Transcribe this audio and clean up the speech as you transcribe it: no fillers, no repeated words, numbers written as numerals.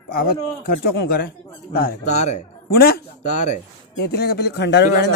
હવે ખર્ચો કોણ કરે? તારે. તારે. કોને? તારે. એટલે કે પેલી ખંડારો.